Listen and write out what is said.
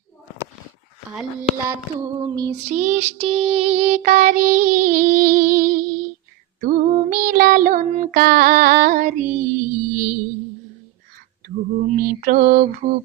আল্লাহ তুমি সৃষ্টিকারী, তুমি লালনকারী, তুমি প্রভু।